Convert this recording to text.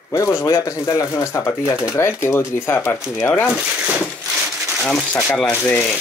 Bueno, pues os voy a presentar las nuevas zapatillas de trail que voy a utilizar a partir de ahora. Vamos a sacarlas de